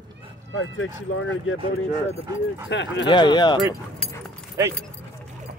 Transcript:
Probably takes you longer to get Bodie inside the vehicle. Yeah. Hey.